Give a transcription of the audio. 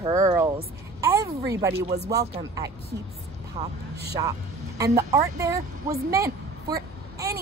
Pearls. Everybody was welcome at Keith's Pop Shop, and the art there was meant for